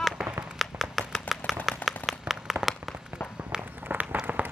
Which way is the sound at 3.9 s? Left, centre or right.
Right.